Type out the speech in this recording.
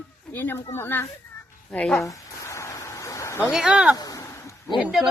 Inom ko muna. Ayo. Bongi, oh. Hindi.